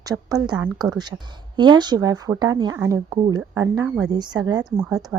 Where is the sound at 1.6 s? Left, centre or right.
Centre.